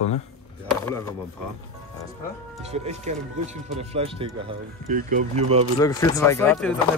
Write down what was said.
Ne? Ja, hol einfach mal ein paar. Ich würde echt gerne ein Brötchen von der Fleischtheke haben. Okay, komm, hier mal. So gefühlt 2 Grad.